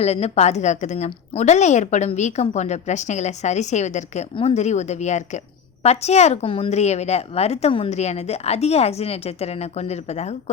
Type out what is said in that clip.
பாதுகாக்குதுங்க. உடலில் ஏற்படும் வீக்கம் போன்ற பிரச்சனைகளை சரி செய்வதற்கு முந்திரி உதவியாக இருக்குது. பச்சையாக இருக்கும் முந்திரியை விட வறுத்த முந்திரியானது அதிக ஆக்சிஜனேற்ற திறனை கொண்டிருப்பதாக.